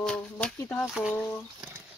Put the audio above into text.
먹기도 하고.